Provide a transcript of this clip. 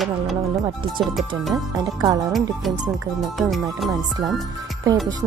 നല്ലോണം നല്ല വറ്റിച്ചെടുത്തിട്ടുണ്ട്. അതിന്റെ കളറും ഡിഫറൻസ് നിങ്ങൾക്ക് ഇതിനകത്ത് നന്നായിട്ട് മനസ്സിലാവും. ഇപ്പോൾ ഏകദേശം.